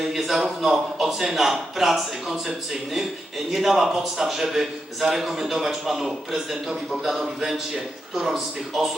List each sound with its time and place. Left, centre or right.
0.0 s a man's voice: centre